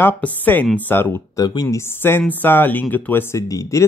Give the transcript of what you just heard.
App senza root, quindi senza link to SD.